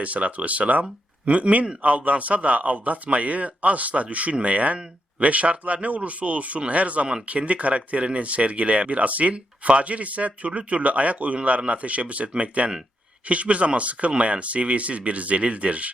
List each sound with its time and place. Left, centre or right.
0.0 s speech: right